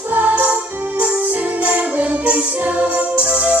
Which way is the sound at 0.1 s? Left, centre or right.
Right.